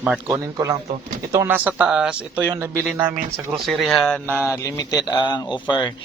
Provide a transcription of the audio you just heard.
Mart, kunin ko lang to. Itong nasa taas, ito yung nabili namin sa groceryhan na limited ang offer.